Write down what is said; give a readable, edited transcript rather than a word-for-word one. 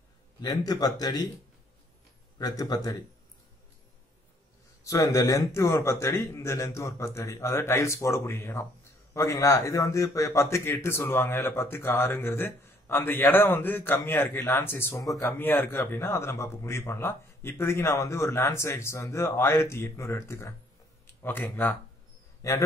Length 10 அடி, breadth 10 அடி. So இந்த லென்த்து ஒரு 10 அடி, இந்த லென்த்து ஒரு 10 அடி, அதாவது டைல்ஸ் போடக்கூடிய இடம். ஓகேங்களா? இது வந்து இப்போ 10க்கு 8 சொல்லுவாங்க, இல்லை 10க்கு 6ங்கிறது. அந்த இடம் வந்து கம்மியாக இருக்குது, லேண்ட் சைஸ் ரொம்ப கம்மியாக இருக்குது அப்படின்னா அதை நம்ம அப்போ முடிவு பண்ணலாம். இப்போதைக்கு நான் வந்து ஒரு லேண்ட் சைஸ் வந்து 1800 எடுத்துக்கிறேன். ஓகேங்களா? என்கிட்ட